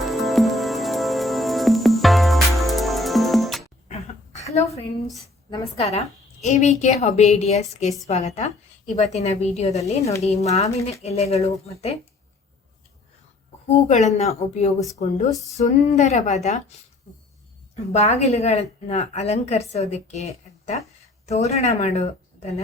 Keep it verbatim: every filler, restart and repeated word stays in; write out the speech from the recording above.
Hello friends, ನಮಸ್ಕಾರ. A V K hobby ಐಡಿಯಾಸ್ಗೆ ಸ್ವಾಗತ. ಇವತ್ತಿನ ವಿಡಿಯೋದಲ್ಲಿ ನೋಡಿ, ಮಾವಿನ ಎಲೆಗಳು ಮತ್ತು ಹೂಗಳನ್ನು ಉಪಯೋಗಿಸ್ಕೊಂಡು ಸುಂದರವಾದ ಬಾಗಿಲುಗಳನ್ನ ಅಲಂಕರಿಸೋದಕ್ಕೆ ಅಂತ ತೋರಣ ಮಾಡೋದನ್ನು.